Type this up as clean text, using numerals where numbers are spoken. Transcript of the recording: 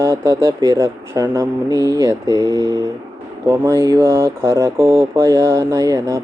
తదపి రక్షణం నీయతే. త్వమైవ ఖరకోపయనయన.